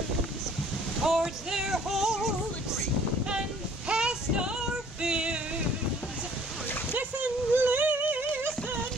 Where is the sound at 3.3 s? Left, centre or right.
Right.